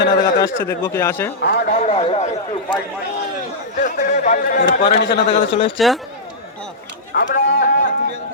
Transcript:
নিশানা দেখাতে আসছে, দেখবো কি আসে। এরপরে নিশানা দেখাতে চলে এসছে।